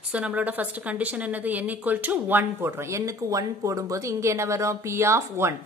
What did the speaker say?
So நம்மளோட first condition என்னது? N equal to 1 போடுறோம். Nக்கு 1 போடும்போது இங்க என்ன வரும்? P of 1.